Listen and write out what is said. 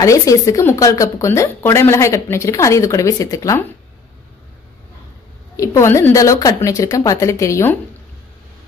அதே சைஸுக்கு 3/4 கப்புக்கு வந்து கொடை மிளகாய் கட் பண்ணி வச்சிருக்கேன். அதே இது கூடவே சேர்த்துக்கலாம். இப்போ வந்து இந்த அளவுக்கு கட் பண்ணி வச்சிருக்கேன், பார்த்தாலே தெரியும்.